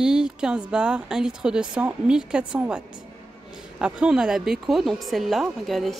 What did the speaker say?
15 bars, 1 litre 200, 1400 watts. Après, on a la Beko, donc celle-là, regardez.